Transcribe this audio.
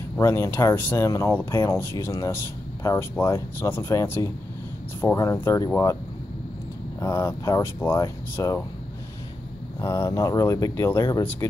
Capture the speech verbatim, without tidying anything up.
Run the entire sim and all the panels using this power supply. It's nothing fancy. It's a four hundred thirty watt uh, power supply, so uh, not really a big deal there, but it's a good